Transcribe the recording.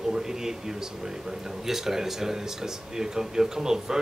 Over 88 years already right now. Yes, correct. Yes, correct. And you have come a very